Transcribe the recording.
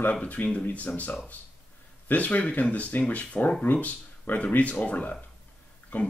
Between the reads themselves. This way we can distinguish four groups where the reads overlap.